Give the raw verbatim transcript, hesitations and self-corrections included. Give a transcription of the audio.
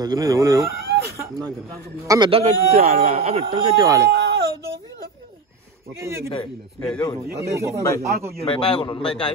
Na ñëw, na ñëw. Ahmed, da nga koy teewaale, waaw Ahmed, da nga koy teewaale. Mbay, bàyyi ko noonu, Mbay kaay.